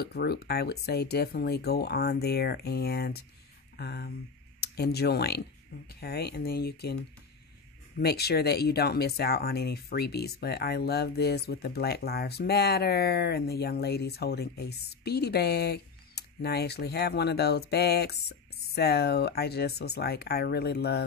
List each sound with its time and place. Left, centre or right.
0.0 s speech: left
8.0 s speech: left